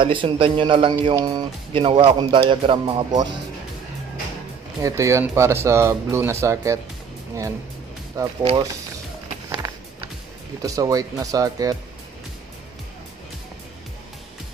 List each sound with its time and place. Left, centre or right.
0.0 s speech: centre
4.8 s speech: centre
8.2 s speech: centre
10.6 s speech: centre